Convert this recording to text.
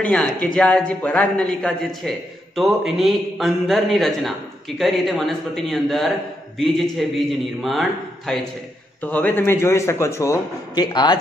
કે જે આ જે પરાગનલિકા જે છે તો એની અંદરની રચના કે કઈ રીતે વનસ્પતિની અંદર બીજ છે, બીજ નિર્માણ થાય છે. તો હવે તમે જોઈ શકો છો કે આ